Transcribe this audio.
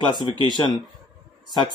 Classification.